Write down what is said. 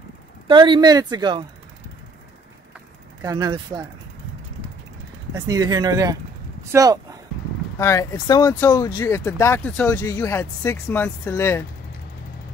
30 minutes ago. Got another flat. That's neither here nor there. So, all right, if someone told you, if the doctor told you you had 6 months to live,